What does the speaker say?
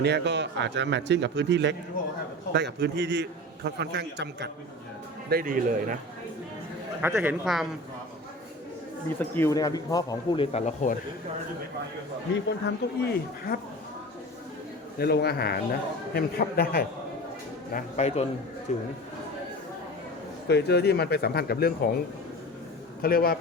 เนี่ยก็อาจจะ matching กับพื้นที่เล็ก ได้กับพื้นที่ที่ค่อนข้างจำกัดได้ดีเลยนะเขาจะเห็นความมี skill ในการวิเคราะห์ของผู้เรียนแต่ละคน มีคนทำเก้าอี้พับ ในโรงอาหารนะ ให้มันพับได้นะ ไปจนถึงเฟอร์นิเจอร์ที่มันไปสัมพันธ์กับเรื่องของเขาเรียกว่า